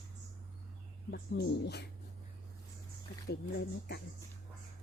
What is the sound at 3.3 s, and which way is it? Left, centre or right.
Speech, left.